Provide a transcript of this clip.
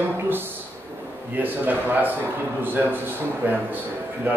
E esse é da classe aqui 250, esse filhote.